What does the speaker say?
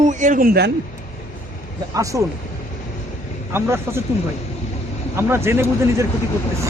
এরকম দেন যে আসুন আমরা সচেতন হই, আমরা জেনে বুঝে নিজের ক্ষতি করতেছি।